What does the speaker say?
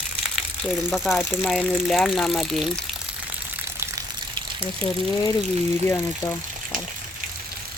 വരുമ്പോൾ കാറ്റും മഴയൊന്നുമില്ല എന്നാൽ മതി. അപ്പോൾ ചെറിയൊരു വീഡിയോ ആണ് കേട്ടോ.